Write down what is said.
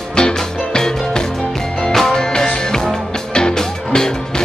On this road.